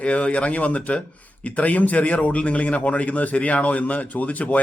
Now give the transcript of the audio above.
ഇറങ്ങി വന്നിട്ട് ഇത്രയും ചെറിയ റോഡിൽ നിങ്ങളിങ്ങനെ ഹോണടിക്കുന്നത് ശരിയാണോ എന്ന് ചോദിച്ചു പോയ.